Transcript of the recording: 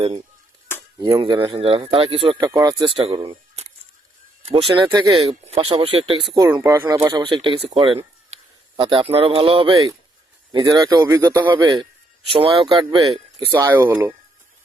Young generation যারা আছে তারা কিছু একটা করার চেষ্টা করুন। বসে না থেকে পাশাপাশি একটা কিছু করুন, পড়াশোনার পাশাপাশি একটা কিছু করেন, তাতে আপনারও ভালো হবে, নিজেরও একটা অভিজ্ঞতা হবে, সময়ও কাটবে, কিছু আয়ও হলো।